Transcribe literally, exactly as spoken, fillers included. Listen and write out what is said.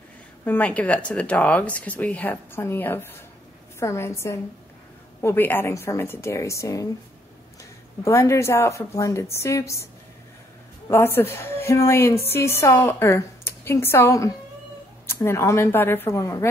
We might give that to the dogs because we have plenty of ferments and we'll be adding fermented dairy soon. Blenders out for blended soups. Lots of Himalayan sea salt or pink salt, and then almond butter for when we're ready.